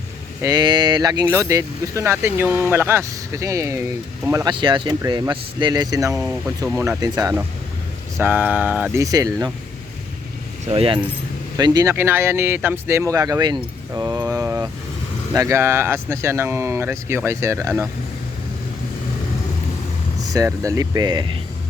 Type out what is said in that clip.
Eh, laging loaded, gusto natin yung malakas kasi kung malakas siya, siyempre mas lelesin ang konsumo natin sa ano, sa diesel, no. So ayan. So hindi na kinaya ni Tams Demo gagawin. So nag-ask na siya ng rescue kay Sir ano, Sir Dalipe.